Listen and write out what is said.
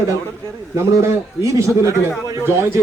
നമ്മളോട് ഈ വിഷുദിനത്തില് ജോയിൻ.